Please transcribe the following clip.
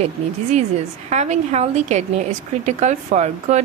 Kidney diseases. Having healthy kidney is critical for good